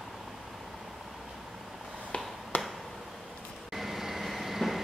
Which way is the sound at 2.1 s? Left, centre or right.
Left.